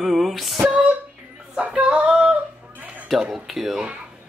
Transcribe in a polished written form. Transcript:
Suck! Sucker! Double kill.